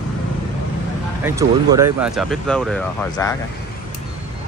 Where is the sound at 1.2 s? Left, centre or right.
Centre.